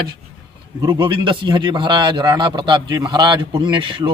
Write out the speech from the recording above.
Guru Govind Singhji Maharaj, Rana प्रतापजी Maharaj, Punyashlok.